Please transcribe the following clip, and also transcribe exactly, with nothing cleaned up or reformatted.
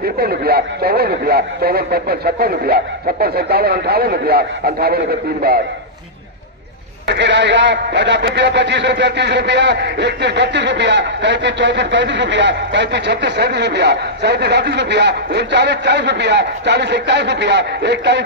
तिरपन रुपया, चौवन रुपया, चौवन पचपन छप्पन रुपया, छप्पन सत्तावन अंठावन रुपया, अंठावन रुपया तीन बार। आएगा पचास रुपया, पच्चीस रुपया, तीस रुपया, इकतीस बत्तीस रुपया, पैंतीस चौंतीस पैंतीस रुपया, पैंतीस छत्तीस सैंतीस रुपया, सैंतीस अड़तीस रुपया, उनचालीस चालीस रुपया, चालीस इकतालीस रुपया, इकतालीस।